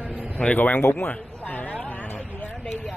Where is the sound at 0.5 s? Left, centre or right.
Left.